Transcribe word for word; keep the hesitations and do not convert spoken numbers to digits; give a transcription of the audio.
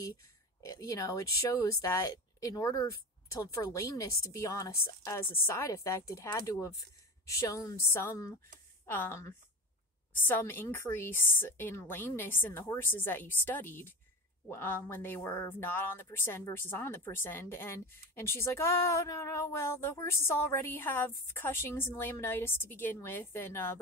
You know, it shows that in order to, for lameness to be on a, as a side effect, it had to have shown some, um, some increase in lameness in the horses that you studied, um, when they were not on the Prascend versus on the Prascend. And, and she's like, oh, no, no, well, the horses already have Cushing's and laminitis to begin with, and, uh,